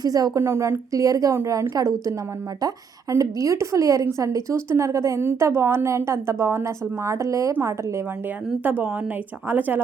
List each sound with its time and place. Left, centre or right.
0.0 s a woman's voice: right
0.3 s a woman's voice: right
8.6 s speech: right